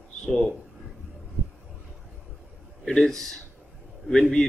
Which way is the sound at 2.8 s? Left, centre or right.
Centre.